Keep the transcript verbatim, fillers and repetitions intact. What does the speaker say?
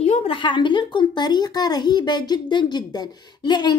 اليوم راح أعمل لكم طريقة رهيبة جدا جدا لعلاج.